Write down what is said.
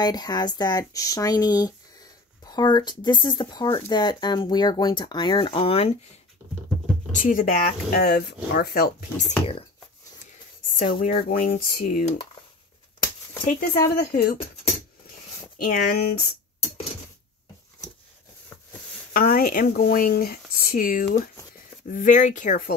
Has that shiny part. This is the part that we are going to iron on to the back of our felt piece here. So we are going to take this out of the hoop, and I am going to very carefully.